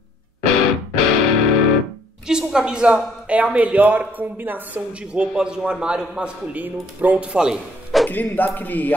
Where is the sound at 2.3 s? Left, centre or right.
Centre; by 4.8 s right.